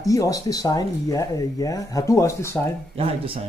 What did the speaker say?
I også design i jer? Har du også design? Jeg har ikke design.